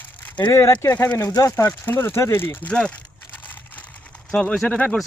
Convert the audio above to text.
এই রাত করে খাবি না, বুঝছস? থাক, সুন্দর থয়ে দিয়ে দি, বুঝছস? চল, ওই সাইডে ফেট।